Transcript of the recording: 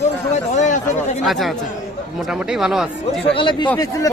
আচ্ছা আচ্ছা, মোটামুটি ভালো আছে। সকালে 20 পিস।